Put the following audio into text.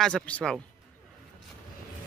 Casa, pessoal.